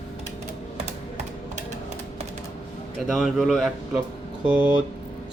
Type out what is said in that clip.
এর দাম আসবে হলো 1 লক্ষ।